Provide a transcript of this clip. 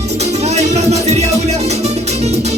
ഞാൻ ഇവിടെ നിന്നാ ശരിയാവൂല.